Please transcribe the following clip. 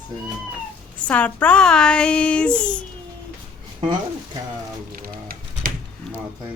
Surprise. মাথায়।